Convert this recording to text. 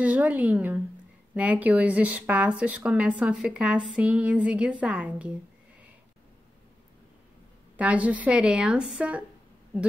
Tijolinho, né? Que os espaços começam a ficar assim em zigue-zague. Então, a diferença do